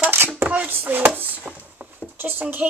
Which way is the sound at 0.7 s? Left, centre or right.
Right.